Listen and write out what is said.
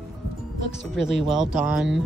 Looks really well done.